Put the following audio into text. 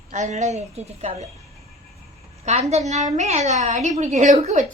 அதனால் இதை எடுத்து வச்சிருக்காங்க. காந்தனாலுமே அதை அடி பிடிக்கிற அளவுக்கு வச்சு.